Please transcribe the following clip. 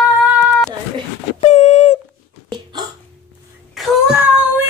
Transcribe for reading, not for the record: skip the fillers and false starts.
Beep. Chloe!